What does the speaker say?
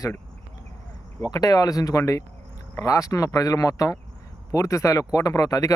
ఒకటే ఆలోచించుకోండి, రాష్ట్రంలో ప్రజలు మొత్తం పూర్తి స్థాయిలో కూటమి ప్రభుత్వ అధికారం.